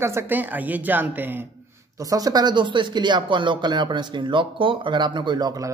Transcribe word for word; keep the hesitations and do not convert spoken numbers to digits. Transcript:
कर सकते हैं, आइए जानते हैं। तो सबसे पहले दोस्तों इसके लिए आपको अनलॉक कर लेना अपना स्क्रीन लॉक को। अगर आपने कोई लॉक लगा।